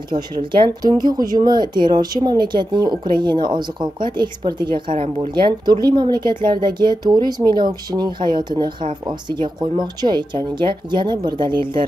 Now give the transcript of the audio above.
Oshirilgan tungi hujumi terrorchi mamlakatning Ukraina oziq-ovqat eksportiga qaram bo'lgan turli mamlakatlardagi 400 million kishining hayotini xavf ostiga qo'ymoqchi ekaniga yana bir dalildir.